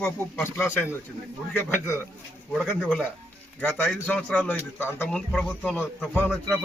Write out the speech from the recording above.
పప్పు first class అయింది వచ్చింది. ఉడికే పంచదార ఉడకంది వల్ల గత 5 సంవత్సరాల్లో ఇది అంతకుముందు ప్రభుత్వంలో తుఫాను వచ్చినా.